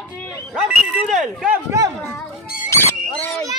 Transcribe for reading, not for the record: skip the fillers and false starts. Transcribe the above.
Ramsey Doodle, come, come!